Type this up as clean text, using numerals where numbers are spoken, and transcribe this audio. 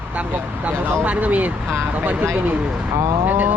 ต่ำกว่า2,000ก็มี พาไป 2,000ขึ้นก็มี อ๋อ แล้วแต่